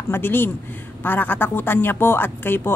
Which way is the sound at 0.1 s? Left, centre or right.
Left.